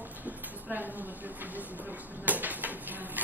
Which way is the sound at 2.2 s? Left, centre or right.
Right.